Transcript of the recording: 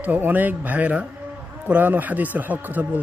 তো অনেক ভাইয়েরা কোরআন ও হাদিসের হক কথা।